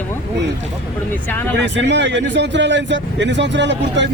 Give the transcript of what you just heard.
ఇప్పుడు మీ ఛానల్ ఇప్పుడు ఈ సినిమా ఎన్ని సంవత్సరాలు అయింది సార్? ఎన్ని సంవత్సరాలు పూర్తయింది?